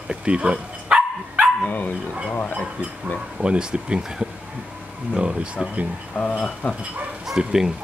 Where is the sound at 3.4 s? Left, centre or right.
Right.